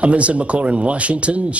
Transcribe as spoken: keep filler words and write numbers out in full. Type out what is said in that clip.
I'm Vincent Makori in Washington.